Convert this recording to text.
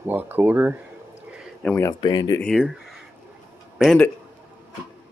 Walkover. And we have Bandit here. Bandit!